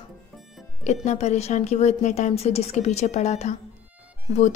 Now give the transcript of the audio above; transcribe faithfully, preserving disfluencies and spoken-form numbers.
इतना परेशान कि वो इतने टाइम से जिसके पीछे पड़ा था वो।